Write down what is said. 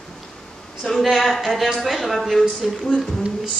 Som der, at deres forældre var blevet sendt ud på en mission.